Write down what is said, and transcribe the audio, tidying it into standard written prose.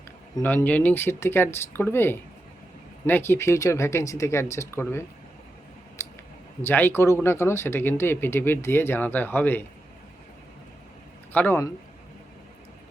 নন joining seat থেকে adjust করবে নাকি ফিউচার ভ্যাকেন্সি থেকে অ্যাডজাস্ট করবে, যাই করুক না কেন সেটা কিন্তু এফিডেভিট দিয়ে জানাতে হবে। কারণ